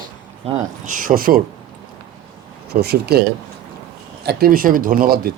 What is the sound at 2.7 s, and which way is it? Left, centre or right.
Speech, right.